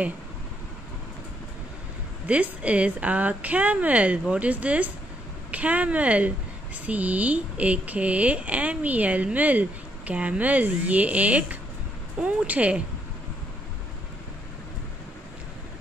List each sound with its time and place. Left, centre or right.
2.2 s a woman's voice: centre